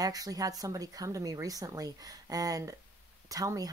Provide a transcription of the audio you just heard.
I actually had somebody come to me recently and tell me